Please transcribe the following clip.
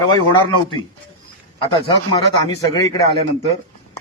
कारवाई होणार नव्हती. आता झक मारत आम्ही सगळे इकडे आल्यानंतर.